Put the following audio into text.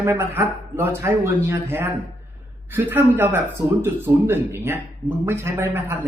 ไม้บรรทัด เราใช้เวอร์เนียร์แทน คือถ้ามึงจะเอาแบบ 0.01 อย่างเงี้ย มึงไม่ใช้ไม้บรรทัด